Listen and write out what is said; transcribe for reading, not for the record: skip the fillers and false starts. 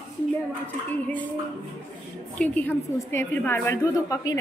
Ma'am आ चुकी है, क्योंकि हम सोचते हैं फिर बार बार दो दो कॉपी।